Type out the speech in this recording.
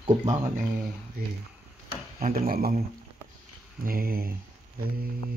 Cukup banget nih. Mantap nggak bang? Nih.